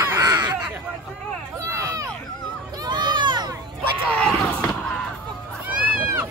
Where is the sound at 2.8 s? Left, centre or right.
Right.